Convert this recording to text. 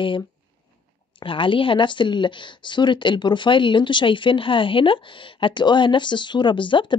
عليها نفس صورة ال profile اللي انتوا شايفينها هنا، هتلاقوها نفس الصورة بالظبط.